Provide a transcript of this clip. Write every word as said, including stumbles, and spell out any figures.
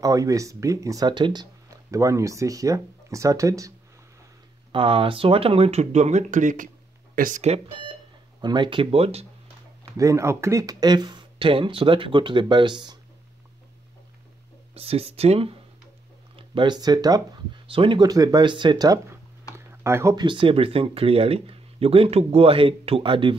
Our U S B inserted, the one you see here, inserted. Uh, so what I'm going to do, I'm going to click escape on my keyboard, then I'll click F ten so that we go to the BIOS system, BIOS setup. So when you go to the BIOS setup, I hope you see everything clearly. You're going to go ahead to